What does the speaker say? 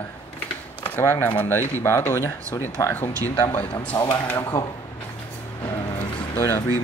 Các bác nào mà lấy thì báo tôi nhé, số điện thoại 0987863250. Tôi là Huy.